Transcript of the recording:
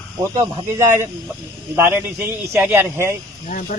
ও তো ভাতিজা দাঁড়িয়ে দিছে ইশারি আর হে।